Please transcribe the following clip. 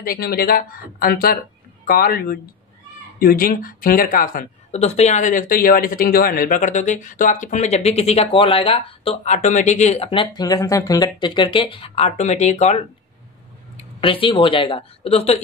देखने को मिलेगा answer call using finger का ऑप्शन। तो दोस्तों यहाँ से देखते हो ये वाली सेटिंग जो है इनेबल कर दोगे तो आपके फ़ोन में जब भी किसी का कॉल आएगा तो ऑटोमेटिक अपने finger sensor finger touch करके automatic call receive हो जाएगा। तो दोस्तों।